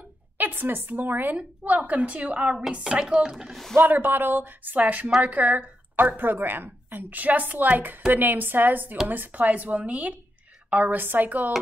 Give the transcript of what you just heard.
It's Miss Lauren. Welcome to our recycled water bottle slash marker art program. And just like the name says, the only supplies we'll need are recycled